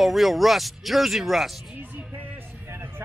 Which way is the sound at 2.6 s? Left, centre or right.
Right.